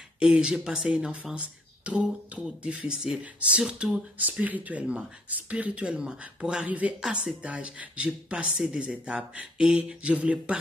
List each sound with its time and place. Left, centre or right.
0.2 s speech: right
1.1 s speech: right
4.2 s speech: right
6.6 s speech: right